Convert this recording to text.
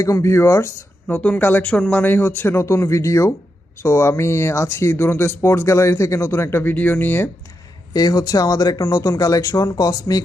আলাইকুম ভিউয়ার্স, নতুন কালেকশন মানেই হচ্ছে নতুন ভিডিও। সো আমি আছি দুরন্ত স্পোর্টস গ্যালারি থেকে নতুন একটা ভিডিও নিয়ে। এই হচ্ছে আমাদের একটা নতুন কালেকশন, কসমিক।